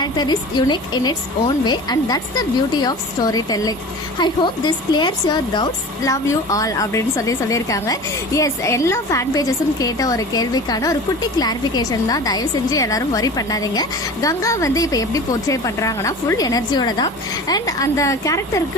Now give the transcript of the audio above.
Character is unique in its own way and that's the beauty of storytelling. I hope this clears your doubts. Love you all அப்படின்னு சொல்லியிருக்காங்க. S, எல்லா fan பேஜஸும் கேட்ட ஒரு கேள்விக்கான ஒரு குட்டி கிளாரிஃபிகேஷன் தான். தயவு செஞ்சு எல்லாரும் வரி பண்ணாதீங்க. கங்கா வந்து இப்போ எப்படி போர்ட்ரே பண்றாங்கன்னா ஃபுல் எனர்ஜியோட தான். அண்ட் அந்த கேரக்டருக்கு.